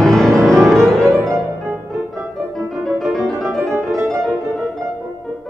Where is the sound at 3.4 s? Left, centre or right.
Right.